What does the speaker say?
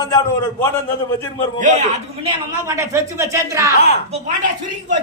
ஒரு போட்டோ தந்து வச்சிருப்பாரு. ஏய், அதுக்கு முன்னே எங்க அம்மா பாண்டா பெச்சு வச்சேந்திரா. இப்ப பாண்டா சுருங்கி போச்சு.